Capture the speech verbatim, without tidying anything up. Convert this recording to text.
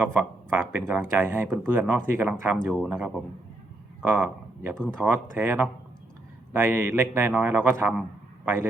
ก็ฝากฝากเป็นกำลังใจให้เพื่อนๆเนาะที่กำลังทำอยู่นะครับผม ก็อย่าเพิ่งท้อแท้เนาะ ได้เล็กได้น้อยเราก็ทำไป